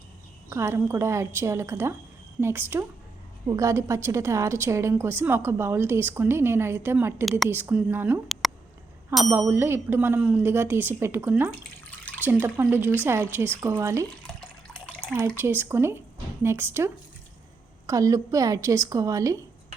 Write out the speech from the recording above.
కారం కూడా యాడ్ చేయాలి కదా. నెక్స్ట్ ఉగాది పచ్చడి తయారు చేయడం కోసం ఒక బౌల్ తీసుకోండి. నేనైతే మట్టిది తీసుకుంటున్నాను. ఆ బౌల్లో ఇప్పుడు మనం ముందుగా తీసి పెట్టుకున్న చింతపండు జ్యూస్ యాడ్ చేసుకోవాలి. యాడ్ చేసుకొని నెక్స్ట్ కల్లుప్పు యాడ్ చేసుకోవాలి.